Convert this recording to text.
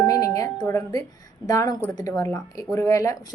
நீங்கள் தொடர்ந்து தானம் கொடுத்துட்டு வரலாம். ஒருவேளை